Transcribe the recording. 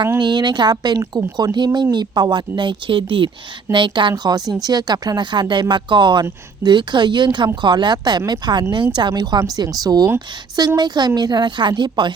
รั้งนี้นะคะเป็นกลุ่มคนที่ไม่มีประวัติในเครดิต ในการขอสินเชื่อกับธนาคารใดมาก่อน หรือเคยยื่นคำขอแล้วแต่ไม่ผ่านเนื่องจากมีความเสี่ยงสูง ซึ่งไม่เคยมีธนาคารที่ปล่อย